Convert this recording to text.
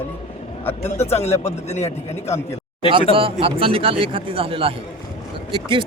अत्यंत चांगल्या पद्धतीने या ठिकाणी काम केलं. आजचा निकाल एक हाती झालेला आहे. 21.